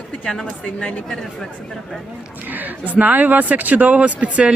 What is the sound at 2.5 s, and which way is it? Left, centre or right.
Speech, right.